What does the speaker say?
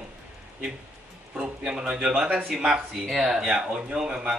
improve, yang menonjol banget kan si Mark sih. Iya. Ya, Onyo memang.